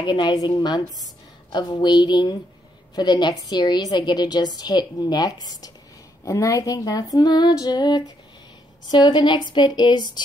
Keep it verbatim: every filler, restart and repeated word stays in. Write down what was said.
Agonizing months of waiting for the next series. I get to just hit next, and I think that's magic. So the next bit is